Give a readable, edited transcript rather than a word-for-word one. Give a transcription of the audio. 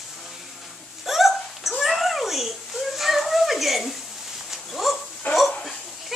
Oh, where are we? We're in our room again. Oh, oh.